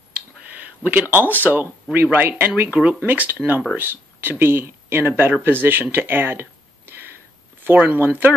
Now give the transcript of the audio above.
We can also rewrite and regroup mixed numbers to be in a better position to add. 4 1/3.